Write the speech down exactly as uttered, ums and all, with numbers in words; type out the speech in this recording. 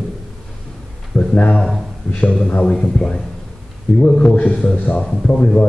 But now we show them how we can play. We were cautious first half, and probably right.